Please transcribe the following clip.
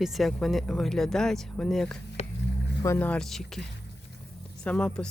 Дивіться, як вони виглядають, вони як фонарчики. Сама по